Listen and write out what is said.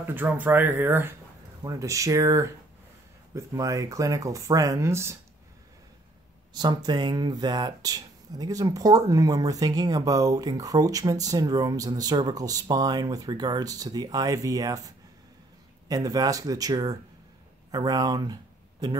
Dr. Jerome Fryar here. I wanted to share with my clinical friends something that I think is important when we're thinking about encroachment syndromes in the cervical spine with regards to the IVF and the vasculature around the